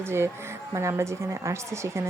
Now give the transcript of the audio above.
যে মানে আমরা যেখানে আসছি সেখানে।